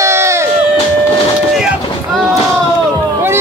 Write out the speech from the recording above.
Yep. Oh.